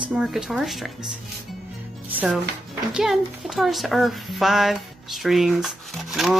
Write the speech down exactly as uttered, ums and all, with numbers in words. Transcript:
More guitar strings. So again, guitars are five strings long.